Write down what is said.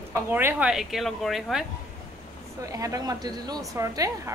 লগৰে হয়, একে লগৰে হয়। চ' এহেঁতক মাতি দিলোঁ ওচৰতে।